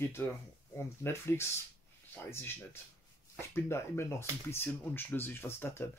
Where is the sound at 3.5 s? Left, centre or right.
Left.